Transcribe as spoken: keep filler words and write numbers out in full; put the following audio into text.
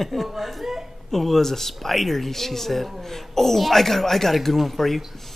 What was it? It was a spider, she said. Oh, I got I got a good one for you.